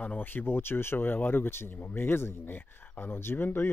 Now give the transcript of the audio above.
誹謗中傷や悪口にもめげずにね、自分とい